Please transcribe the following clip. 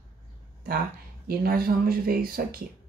Tá? E nós vamos ver isso aqui.